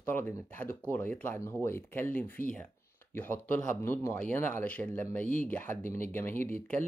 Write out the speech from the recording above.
المفترض ان اتحاد الكورة يطلع ان هو يتكلم فيها، يحط لها بنود معينة علشان لما يجي حد من الجماهير يتكلم.